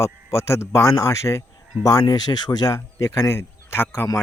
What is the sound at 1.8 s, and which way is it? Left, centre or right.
Speech, left.